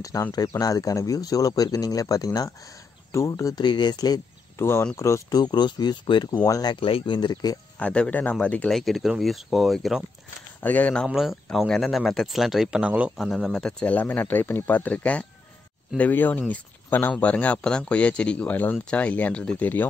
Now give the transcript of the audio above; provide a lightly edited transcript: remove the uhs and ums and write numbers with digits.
நான் ட்ரை பண்ணேன். அதுக்கான வியூஸ் எவ்வளோ போயிருக்கு நீங்களே பார்த்தீங்கன்னா 2 to 3 டேஸ்லேயே 1 crores 2 crores views போயிருக்கு. 1 lakh like விழுந்திருக்கு. அதை விட நம்ம அதிக லைக் எடுக்கிறோம், வியூஸ் போக வைக்கிறோம். அதுக்காக நாமளும் அவங்க எந்தெந்த மெத்தட்ஸ்லாம் ட்ரை பண்ணாங்களோ அந்தந்த மெத்தட்ஸ் எல்லாமே நான் ட்ரை பண்ணி பார்த்துருக்கேன். இந்த வீடியோவை நீங்கள் ஸ்கிப் பண்ணாமல் பாருங்கள், அப்போ தான் கொய்யா செடி வளர்ந்துச்சா இல்லையான்றது தெரியும்.